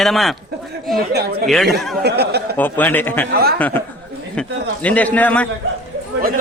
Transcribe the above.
ಎರಡು ಒಪ್ಕೊಂಡೆ. ನಿಂದ ಎಷ್ಟನೇದಮ್ಮ?